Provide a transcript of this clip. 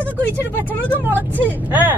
കുഴിച്ചിട്ട് പച്ചമുളക് മുളച്ച്.